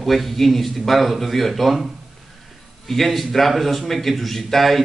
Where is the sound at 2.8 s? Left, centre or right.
Centre.